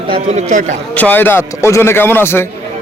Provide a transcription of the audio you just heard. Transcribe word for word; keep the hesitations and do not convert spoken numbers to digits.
দাঁত হলো ছয়টা। ছয় দাঁত। ওজনে কেমন আছে?